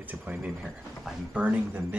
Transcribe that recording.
It's your boy Meme here. I'm burning the